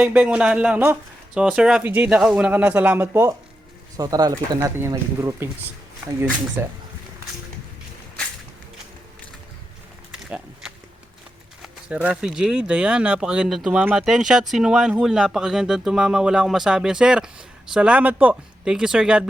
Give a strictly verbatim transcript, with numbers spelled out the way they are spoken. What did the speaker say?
Beng, beng, unahan lang, no? So, Sir Rafi J, nakauna ka na. Salamat po. So, tara, lapitan natin yung naging groupings ng unit ni Sir. Ayan. Sir Rafi J, ayan, napakagandang tumama. ten shots in one hole, napakagandang tumama. Wala akong masabi. Sir, salamat po. Thank you, sir. God bless.